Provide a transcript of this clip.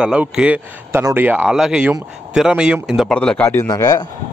அளவுக்கு தன்னுடைய அழகையும் திறமையும் இந்த படத்தில் காட்டியிருந்தாங்க.